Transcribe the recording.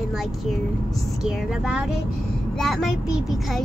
And like you're scared about it, that might be because